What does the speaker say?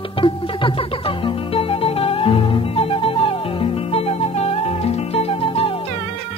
(no speech)